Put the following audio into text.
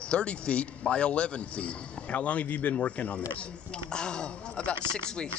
30 feet by 11 feet. How long have you been working on this? Oh, about 6 weeks.